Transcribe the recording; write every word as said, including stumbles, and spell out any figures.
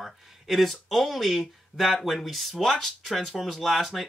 It is only that when we watched Transformers last night,